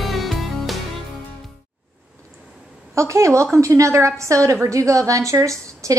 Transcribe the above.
Okay, welcome to another episode of Verdugo Adventures.